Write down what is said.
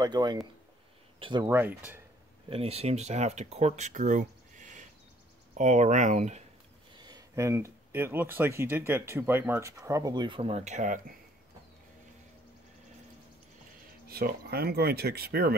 By going to the right, and he seems to have to corkscrew all around. And it looks like he did get two bite marks, probably from our cat. So I'm going to experiment.